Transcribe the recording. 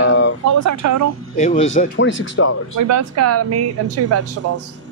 What was our total? It was $26. We both got a meat and 2 vegetables.